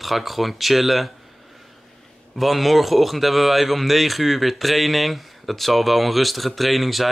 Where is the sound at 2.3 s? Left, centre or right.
Centre.